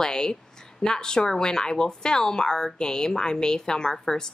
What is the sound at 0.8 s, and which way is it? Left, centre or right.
A woman's voice, centre.